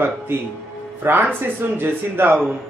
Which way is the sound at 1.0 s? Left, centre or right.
Right.